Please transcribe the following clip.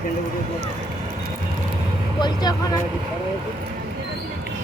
বলছে ওখানে।